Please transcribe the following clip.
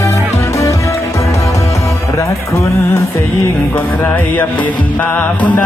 รักคุณเสียยิ่งกว่าใครอย่าปิดตาคุณ